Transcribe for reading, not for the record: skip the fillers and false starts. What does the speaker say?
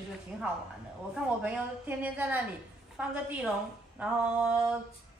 就挺好玩的。我看我朋友天天在那里放个地笼，然后。